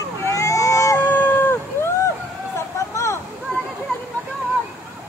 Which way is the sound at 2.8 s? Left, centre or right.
Left.